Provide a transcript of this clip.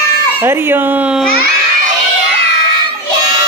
Hariom.